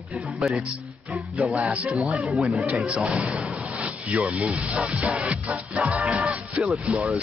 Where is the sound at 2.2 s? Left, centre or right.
Centre.